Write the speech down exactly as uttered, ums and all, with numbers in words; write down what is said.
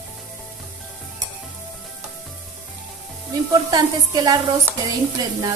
Lo importante es que el arroz quede impregnado.